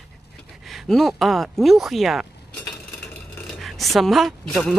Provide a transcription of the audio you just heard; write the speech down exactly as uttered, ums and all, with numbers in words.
Ну, а нюх я сама давно.